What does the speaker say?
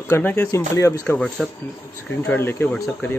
करना क्या, सिंपली आप इसका व्हाट्सअप स्क्रीनशॉट लेके व्हाट्सअप करिए।